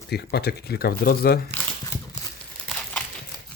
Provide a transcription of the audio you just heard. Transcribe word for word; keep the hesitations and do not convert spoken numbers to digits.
Tych paczek kilka w drodze.